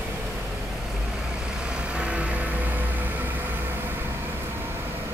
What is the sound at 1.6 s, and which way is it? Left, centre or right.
Vehicle, centre.